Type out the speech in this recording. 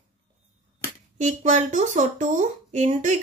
Equal to, so 2 into.